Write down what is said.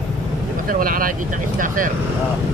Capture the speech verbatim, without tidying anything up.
Di ba sir, wala ka nakikita ng isda, sir? Ah.